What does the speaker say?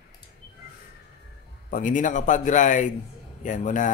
Pag hindi nakapag-ride, yan mo na.